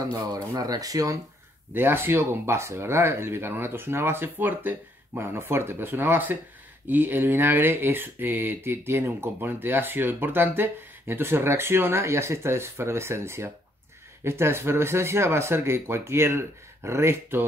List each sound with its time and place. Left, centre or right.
0.1 s speech: right
1.7 s speech: right